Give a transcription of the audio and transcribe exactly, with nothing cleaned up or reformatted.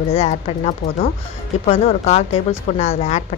விழுது ஆட் பண்ணால் போதும். இப்போ வந்து ஒரு கால் டேபிள் ஸ்பூன் நான் அதில் ஆட் பண்ண.